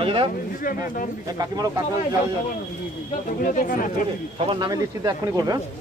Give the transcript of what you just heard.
কাকিমারও সবার নামে লিস্ট কিন্তু এক্ষুনি করবে।